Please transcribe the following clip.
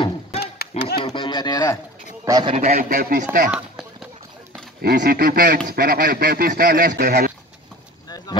Mr. Bellanera. Pasa dito kay Bautista. Easy 2 points para kay Bautista. Last by.